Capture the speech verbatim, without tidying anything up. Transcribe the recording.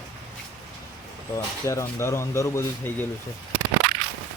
તો અત્યારે અંધારું અંધારું બધું થઈ ગયેલું છે.